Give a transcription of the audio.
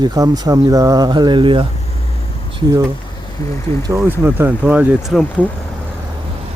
감사합니다. 할렐루야. 주여, 주여. 지금 저기서 나타난 도널드 트럼프.